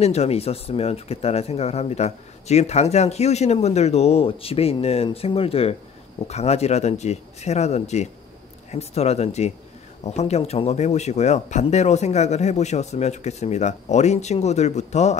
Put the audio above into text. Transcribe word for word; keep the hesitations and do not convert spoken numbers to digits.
점이 있었으면 좋겠다는 생각을 합니다. 지금 당장 키우시는 분들도 집에 있는 생물들, 뭐 강아지라든지 새라든지 햄스터라든지 어, 환경 점검해 보시고요. 반대로 생각을 해 보셨으면 좋겠습니다. 어린 친구들부터.